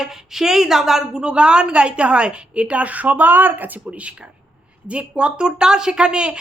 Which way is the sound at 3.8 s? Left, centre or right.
Right.